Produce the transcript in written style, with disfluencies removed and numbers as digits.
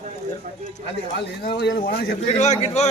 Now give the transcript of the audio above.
వాళ్ళు ఏం చెప్తే.